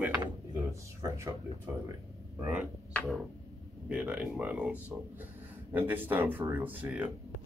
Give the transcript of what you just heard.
Metal, you're gonna scratch up the toilet, right? So bear that in mind also. And this time for real, see ya.